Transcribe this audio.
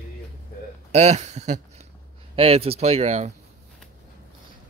Hey, it's his playground.